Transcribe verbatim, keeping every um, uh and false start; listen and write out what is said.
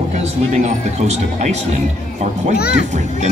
Orcas living off the coast of Iceland are quite different than